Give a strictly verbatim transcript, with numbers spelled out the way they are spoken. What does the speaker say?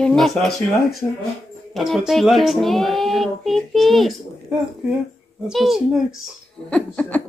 That's how she likes it. That's what she Gonna break your likes. Neck, baby. Yeah, yeah. That's what she likes.